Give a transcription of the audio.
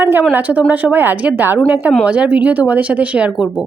কেমন আছো তোমরা সবাই? আজকে দারুণ একটা মজার ভিডিও তোমাদের সাথে শেয়ার করব।